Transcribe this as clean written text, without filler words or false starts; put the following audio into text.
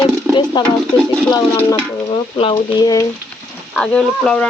পেস্তা ভাজতেছি, পোলাও রান্না করবো। পোলাও দিয়ে আগে হলো পোলাও।